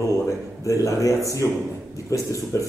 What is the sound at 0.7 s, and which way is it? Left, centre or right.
A man's voice, left.